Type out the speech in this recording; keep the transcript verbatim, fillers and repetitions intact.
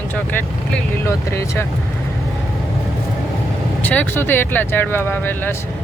જો કેટલી લીલોતરી છે, છેક સુધી એટલા ઝાડવા વાવેલા છે.